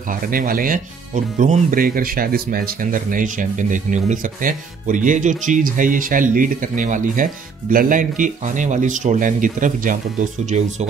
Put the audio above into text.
हारने वाले हैं और ब्रॉन ब्रेकर शायद इस मैच के अंदर नए चैंपियन देखने को मिल सकते हैं। और ये जो चीज है ये शायद लीड करने वाली है ब्लड लाइन की आने वाली स्टोरी लाइन की तरफ, जहां पर दोस्तों जे उसो।